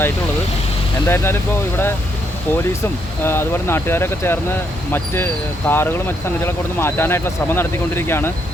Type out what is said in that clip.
ആയിട്ടുള്ളത്. എന്തായിരുന്നാലും ഇപ്പോൾ ഇവിടെ പോലീസും അതുപോലെ നാട്ടുകാരൊക്കെ ചേർന്ന് മറ്റ് കാറുകളും മറ്റ് സംഗതികളൊക്കെ കൊണ്ടുവന്ന് മാറ്റാനായിട്ടുള്ള ശ്രമം നടത്തിക്കൊണ്ടിരിക്കുകയാണ്.